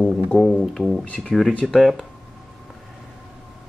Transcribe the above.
Go to security tab.